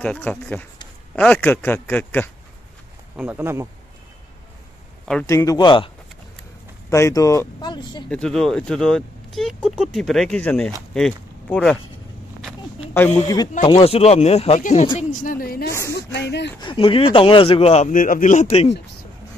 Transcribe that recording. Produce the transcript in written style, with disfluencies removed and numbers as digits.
Ka, ka, ka. Ka, ka, ka, ka. Ana kana mo. Aru ting tu kwa. Tai to, etu to ki kut kut ti pere ki jane. Hey, pura. Ai, murgi bi dangor ase to apni, hat. Murgi la ting nishina nohoi na, smooth nai na. Murgi bi dangor ase ko, apni la ting.